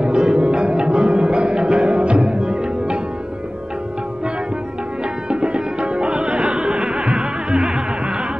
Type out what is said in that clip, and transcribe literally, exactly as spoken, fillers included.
(no speech)